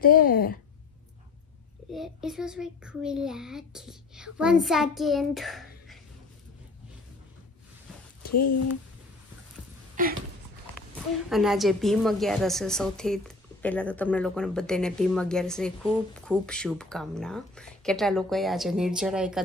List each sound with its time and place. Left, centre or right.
0.0 s speech: left
1.9 s a woman's voice: centre
8.3 s speech: left
9.9 s a sound: right
11.2 s a woman's voice: centre